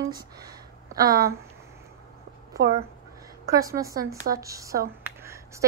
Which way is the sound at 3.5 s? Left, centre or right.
Centre.